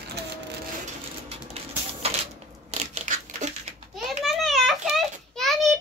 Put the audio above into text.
ये मैंने ऐसे यानी।